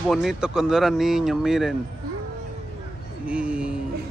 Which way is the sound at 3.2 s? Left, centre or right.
Centre.